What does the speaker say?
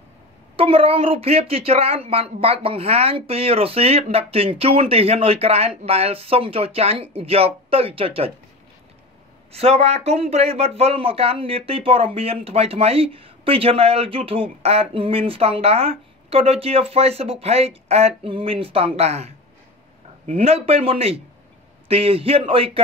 កម្រងរូបភាពជាច្រើនបានបើកបង្ហាញពីរុស្ស៊ីដឹកជញ្ជូនទាហានអ៊ុយក្រែនដែលសុំចុះចាញ់យកទៅចុចចុច។ ស្វាគមន៍ប្រិយមិត្តវិលមកកាន់នាទីព័ត៌មានថ្មីថ្មីពី Channel YouTube Admin Standard ក៏ដូចជា Facebook Page Admin Standard។ នៅពេលមុននេះទាហានអ៊ុយ